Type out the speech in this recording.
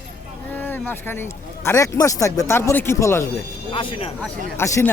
মাসখানি। আর এক মাস থাকবে, তারপরে কি ফল আসবে? আসি না। আসি না।